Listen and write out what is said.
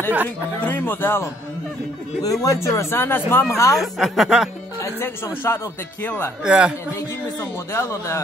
I drink 3 Modelo. We went to Rosanna's mom's house. I take some shot of tequila. Yeah. And they give me some Modelo.